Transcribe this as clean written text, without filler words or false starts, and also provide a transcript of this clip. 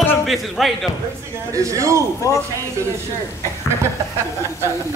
Them bitches right though. It's you. Put the chain in your shirt.